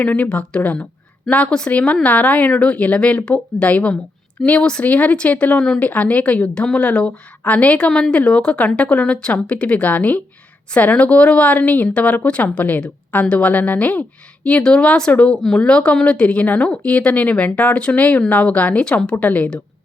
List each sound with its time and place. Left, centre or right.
0.0 s a woman's voice: centre
5.5 s speech: centre
5.8 s a woman's voice: centre